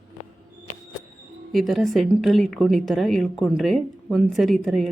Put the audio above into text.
ಈ ಥರ ಸೆಂಟ್ರಲ್ಲಿ ಇಟ್ಕೊಂಡು ಈ ಥರ ಎಳ್ಕೊಂಡ್ರೆ, ಒಂದು ಸರಿ ಈ ಥರ.